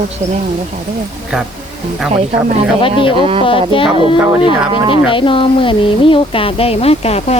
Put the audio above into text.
Channel นะคะเด้อ ครับ ใครเข้ามา สวัสดีโอปอจ้า ครับผมครับสวัสดีครับ เป็นจังไดนอมื้อนี้มีโอกาสได้มากราบพระ